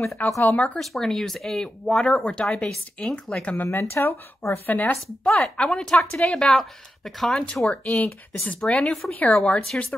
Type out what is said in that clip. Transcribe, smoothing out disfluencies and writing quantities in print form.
With alcohol markers, we're going to use a water or dye-based ink like a Memento or a Finesse, but I want to talk today about the Contour ink. This is brand new from Hero Arts. Here's the